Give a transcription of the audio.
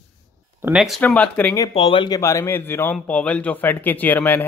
तो नेक्स्ट हम बात करेंगे पॉवेल के बारे में। जेरोम पॉवेल जो फेड के चेयरमैन।